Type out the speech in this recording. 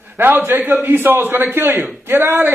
Now, Jacob, Esau is going to kill you. Get out of